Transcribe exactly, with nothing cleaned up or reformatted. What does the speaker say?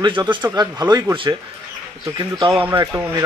Police যথেষ্ট কাজ ভালোই করছে তো, কিন্তু তাও আমরা একটু।